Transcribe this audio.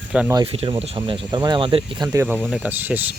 প্রায় 9 ফিটের মতো সামনে আছে। তার মানে আমাদের এখান থেকে ভবনের কাজ শেষ।